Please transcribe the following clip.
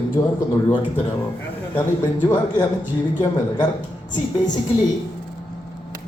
Bench മാർക്കൊന്ന് ഒഴിവാക്കി തരാമോ? കാരണം ഈ ബെഞ്ച് മാർക്ക് കാരണം ജീവിക്കാൻ മേല. കാരണം സി, ബേസിക്കലി.